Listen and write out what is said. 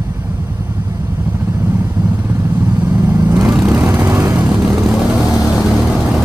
(no speech)